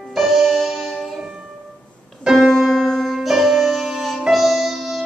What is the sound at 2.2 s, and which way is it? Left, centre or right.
Music, centre.